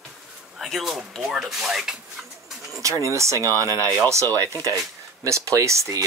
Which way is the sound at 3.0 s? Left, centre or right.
Right.